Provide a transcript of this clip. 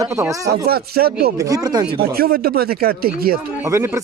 Питав вас все А у вас все добре? Які претензії до вас? А чого ви до мене кажете дід? А ви не